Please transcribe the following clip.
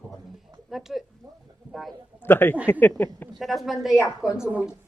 Znaczy, daj. Daj. Teraz będę ja w końcu mówić.